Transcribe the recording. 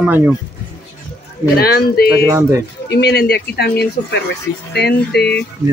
Tamaño. Miren, grande. Está grande. Y miren, de aquí también súper resistente.